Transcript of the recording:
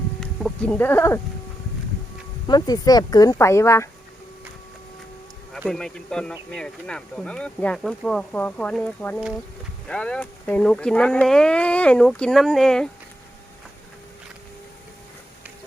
บ่กินเด้อ มันสิแซ่บเกินไปว่ะ หาปีใหม่กินตอนเนาะแม่ก็กินน้ำตัวนะ อยากน้ำพอขอแน่ขอแน่ เดี๋ยวเดี๋ยว ให้หนูกินน้ำแน่ให้หนูกินน้ำแน่